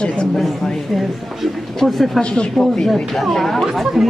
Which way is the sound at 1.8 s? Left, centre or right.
Centre.